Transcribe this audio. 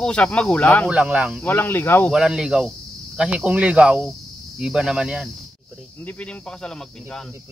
Usap, magulang. Magulang lang. Walang ligaw. Walang ligaw. Kasi kung ligaw, iba naman yan. Hindi pwedeng pakasalan magpinsan. Hindi.